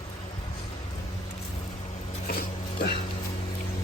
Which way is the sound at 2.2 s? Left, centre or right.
Left.